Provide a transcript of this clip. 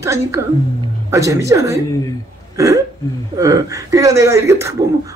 있다니까. 아, 재밌지 않아요? 예. 예? 그러니까 내가 이렇게 딱 보면.